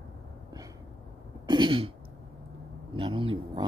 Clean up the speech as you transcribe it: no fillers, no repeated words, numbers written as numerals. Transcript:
Not only